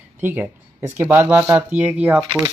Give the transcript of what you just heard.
ठीक है। इसके बाद बात आती है कि आपको।